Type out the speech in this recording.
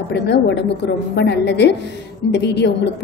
சாப்பிடுங்க, உடம்புக்கு ரொம்ப நல்லது. இந்த வீடியோ உங்களுக்கு